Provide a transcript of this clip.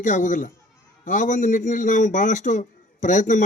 ಆಗೋದಿಲ್ಲ. ಆ ಒಂದು ನಿಟ್ಟಿನಲ್ಲಿ ನಾವು ಭಾಳಷ್ಟು ಪ್ರಯತ್ನ.